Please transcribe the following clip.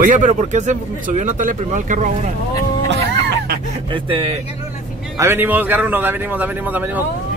Oye, pero ¿por qué se subió Natalia primero al carro ahora? Ahí venimos, Garrunos, ahí venimos, ahí venimos, ahí venimos.